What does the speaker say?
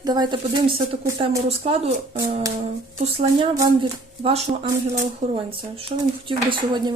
Давайте подивимося таку тему розкладу. Послання вам від вашого ангела-охоронця. Що він хотів би сьогодні